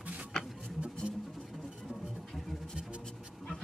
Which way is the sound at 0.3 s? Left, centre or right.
Centre.